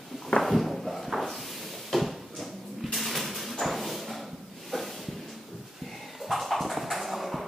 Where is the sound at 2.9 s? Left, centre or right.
Centre.